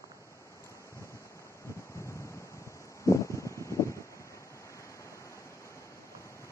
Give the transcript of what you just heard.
(no speech)